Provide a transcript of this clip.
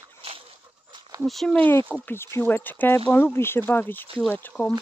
Musimy jej kupić piłeczkę, bo lubi się bawić piłeczką.